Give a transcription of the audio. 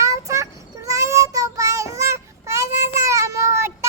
आउँछ, तुला येतो पैसा, पैसा झाला मोठा.